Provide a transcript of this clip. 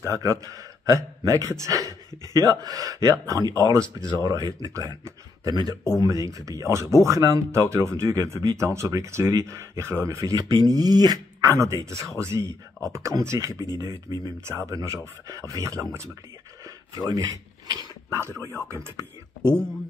Da gerade, hä? Merkt's? Ja, habe ich alles bei der Sarah Hiltner gelernt. Da müsst ihr unbedingt vorbei. Also Wochenende, Tag der offenen Tür, geht vorbei, Tanzfabrik Zürich. Ich freue mich, vielleicht bin ich auch noch dort, das kann sein. Aber ganz sicher bin ich nicht, wir müssen selber noch arbeiten. Aber vielleicht langt es mir gleich. Ich freue mich, meldet euch an, geht vorbei. Und